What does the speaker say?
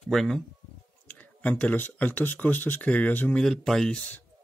Bueno, ante los altos costos que debió asumir el país.